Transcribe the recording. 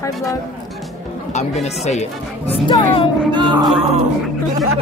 Hi vlog. I'm gonna say it. Stop! No!